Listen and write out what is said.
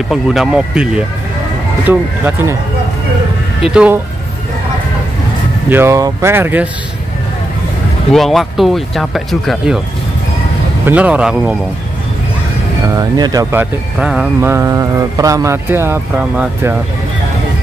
Pengguna mobil ya. Itu lihat sini. Itu yo PR guys. Buang waktu, capek juga. Yo. Bener orang aku ngomong. Nah, ini ada batik Pramatya.